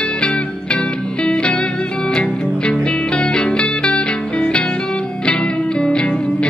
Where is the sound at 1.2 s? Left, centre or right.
Left.